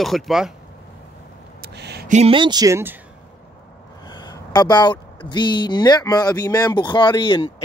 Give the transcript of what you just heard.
Khutbah, he mentioned about the ni'mah of Imam Bukhari